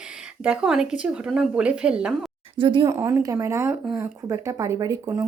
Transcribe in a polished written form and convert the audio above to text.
দেখো অনেক কিছু ঘটনা বলে ফেললাম, যদিও অন ক্যামেরা খুব একটা পারিবারিক কোনো।